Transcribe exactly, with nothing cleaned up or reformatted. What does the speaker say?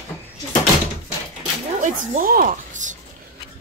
No, it's locked.